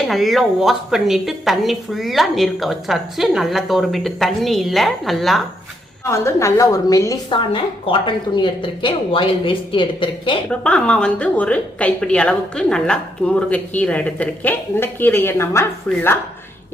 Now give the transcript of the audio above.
நல்லா வாஷ் பண்ணிட்டு தண்ணி ஃபுல்லாக நிற்க வச்சாச்சு. நல்லா தோறுபிட்டு தண்ணி இல்லை. நல்லா வந்து நல்லா ஒரு மெல்லிசான காட்டன் துணி எடுத்திருக்கேன், ஆயில் வேஷ்டி எடுத்திருக்கேன். இப்போ அம்மா வந்து ஒரு கைப்பிடி அளவுக்கு நல்லா முருங்கைக்கீரை எடுத்திருக்கேன். இந்த கீரையை நம்ம ஃபுல்லாக